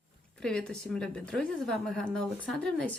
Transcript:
Привіт усім, любі друзі! З вами Ганна Олександрівна. І